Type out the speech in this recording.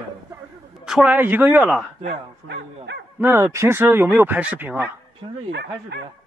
出来一个月了。对啊，出来一个月了。那平时有没有拍视频啊？平时也拍视频。